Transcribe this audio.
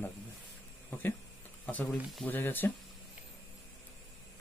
রাখবে। ওকে, আশা করি বোঝা গেছে।